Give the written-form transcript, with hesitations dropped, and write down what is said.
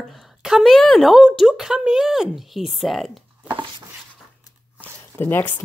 "Come in, oh, do come in," he said. The next